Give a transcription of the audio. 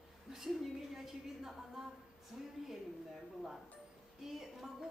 Но, тем не менее, очевидно, она своевременная была. И могу